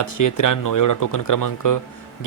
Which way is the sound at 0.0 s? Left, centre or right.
Left.